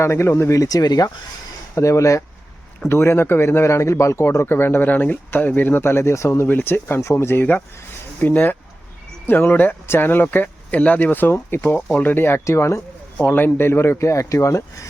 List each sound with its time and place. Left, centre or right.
0.0 s speech: left
1.7 s speech: left
2.9 s speech: left
13.2 s speech: left